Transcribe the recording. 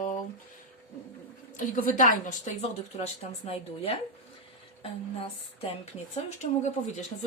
jego wydajność tej wody, która się tam znajduje. Następnie, co jeszcze mogę powiedzieć? No,